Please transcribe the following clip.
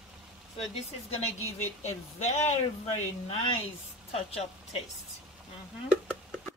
So this is gonna give it a very, very nice touch-up taste.